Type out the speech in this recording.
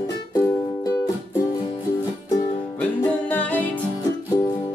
When the night.